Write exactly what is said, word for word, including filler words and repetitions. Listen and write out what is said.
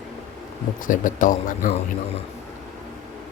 หมกใส่ใบตองบ้านเฮาพี่น้องเนาะ.